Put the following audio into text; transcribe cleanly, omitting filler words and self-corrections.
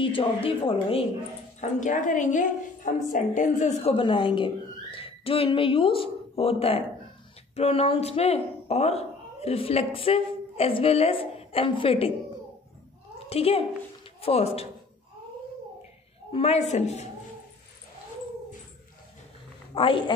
Each of the following. हम क्या करेंगे, हम सेंटेंसेस को बनाएंगे जो इनमें यूज होता है प्रोनाउंस में और reflexive as well as emphatic. ठीक है, first, my self. I.